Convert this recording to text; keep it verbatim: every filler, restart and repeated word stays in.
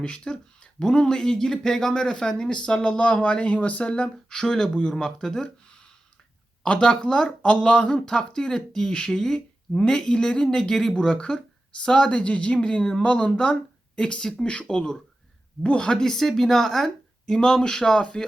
Bununla ilgili Peygamber Efendimiz sallallahu aleyhi ve sellem şöyle buyurmaktadır. Adaklar Allah'ın takdir ettiği şeyi ne ileri ne geri bırakır. Sadece cimrinin malından eksiltmiş olur. Bu hadise binaen İmam-ı Şafii,